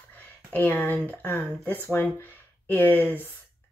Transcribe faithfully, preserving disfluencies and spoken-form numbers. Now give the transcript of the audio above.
And um, this one is